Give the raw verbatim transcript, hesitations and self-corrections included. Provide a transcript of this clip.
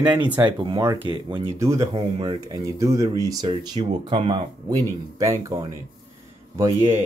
In any type of market, when you do the homework and you do the research, you will come out winning. Bank on it. But yeah.